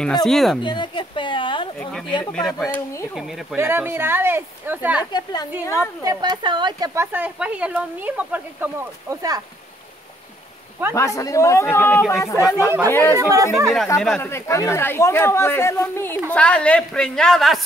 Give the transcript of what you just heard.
Nacida, tiene que esperar un tiempo para tener un hijo. Es que mire, pues, pero mira, ves, o sea, si no te pasa hoy, te pasa después y es lo mismo porque como, o sea, ¿cuándo va a salir embarazada? Mira, ¿cómo va a ser lo mismo? Sale preñada.